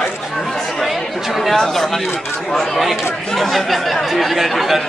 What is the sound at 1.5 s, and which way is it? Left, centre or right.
Speech, centre.